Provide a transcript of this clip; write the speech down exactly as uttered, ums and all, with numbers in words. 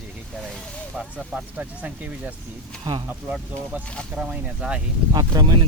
हे कराय पाच पाचटाची संख्या बी जास्ती आहे. हां. हा प्लॉट जवळपास अकरा महिन्याचा आहे. अकरा महिने.